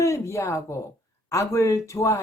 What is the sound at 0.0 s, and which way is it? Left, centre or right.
Speech, left.